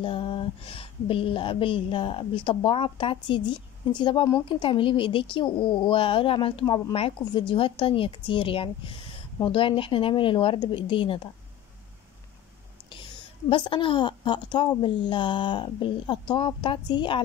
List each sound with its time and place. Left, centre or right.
0.0 s speech: centre
13.5 s speech: centre